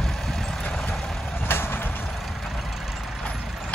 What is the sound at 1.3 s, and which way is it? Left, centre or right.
Vehicle, left.